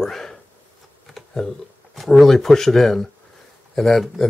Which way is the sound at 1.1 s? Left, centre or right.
Centre.